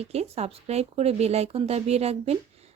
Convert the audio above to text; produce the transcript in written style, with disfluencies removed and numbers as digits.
Subscribe করে bell icon দাবিয়ে রাখবেন।